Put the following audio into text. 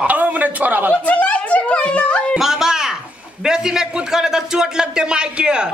हम नहीं छोड़ा वाला। बाबा बेसी में कूद करे तो चोट लगते माई के।